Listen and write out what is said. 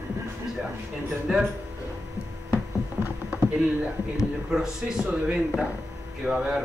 O sea, entender el proceso de venta que va a haber.